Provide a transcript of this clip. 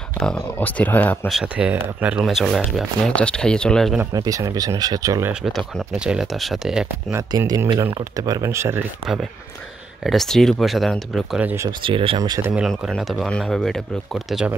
অস্থির হয়ে আপনার সাথে আপনার রুমে চলে আসবে। আপনি জাস্ট খাইয়ে চলে আসবেন, আপনার পিছনে পিছনে সে চলে আসবে। তখন আপনি চাইলে তার সাথে 1 না 3 দিন মিলন করতে পারবেন শারীরিকভাবে। এটা স্ত্রীর উপর সাধারণত প্রয়োগ করে, যেসব স্ত্রীরা স্বামীর সাথে মিলন করে না, তবে অন্যায়ভাবে এটা প্রয়োগ করতে যাবেন।